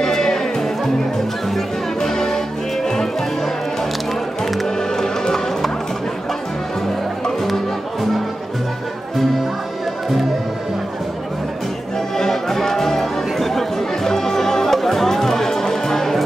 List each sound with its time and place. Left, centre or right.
0.0 s music: centre
2.0 s music: centre
12.2 s music: centre